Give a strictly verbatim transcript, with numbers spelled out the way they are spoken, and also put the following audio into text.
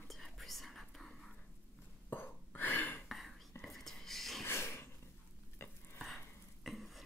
On dirait plus un lapin, moi. Oh. Ah oui, ça te fait chier.